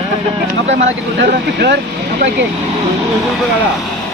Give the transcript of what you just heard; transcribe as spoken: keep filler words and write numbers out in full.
नको मला की धर धर नको की.